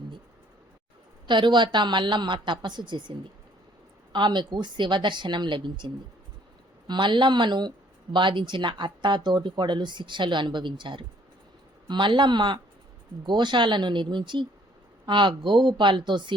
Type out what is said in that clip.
తరువాత మల్లమ్మ తపస్సు చేసింది. ఆమెకు శివదర్శనం లభించింది. మల్లమ్మను బాధించిన అత్త తోటికోడలు శిక్షలు అనుభవించారు. మల్లమ్మ గోశాలను నిర్మించి ఆ గోవు పాలతో.